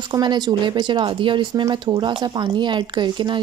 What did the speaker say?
उसको मैंने चूल्हे पे चढ़ा दिया और इसमें मैं थोड़ा सा पानी ऐड करके ना।